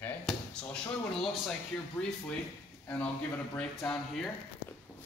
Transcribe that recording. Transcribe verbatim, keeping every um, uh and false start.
Okay, so I'll show you what it looks like here briefly, and I'll give it a breakdown here.